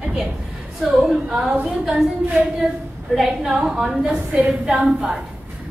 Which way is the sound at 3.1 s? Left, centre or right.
Centre.